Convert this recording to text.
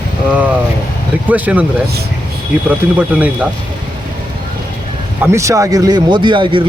Request ಏನಂದರೆ, ಈ ಪ್ರತಿಭಟನೆಯಿಂದ ಅಮಿತ್ ಶಾ ಆಗಿರಲಿ, ಮೋದಿ ಆಗಿರಲಿ.